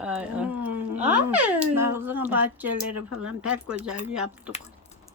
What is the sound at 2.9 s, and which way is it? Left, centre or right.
Speech, right.